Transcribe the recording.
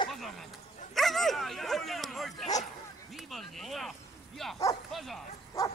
Pozor na ňo. Ja, výborne, ja, pozor.